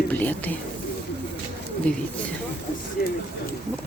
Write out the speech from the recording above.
Дуплети. Дивіться.